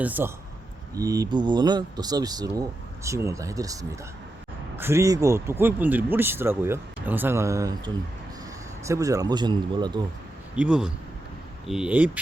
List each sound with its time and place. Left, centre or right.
0.0 s speech: centre
8.9 s speech: centre
10.5 s speech: centre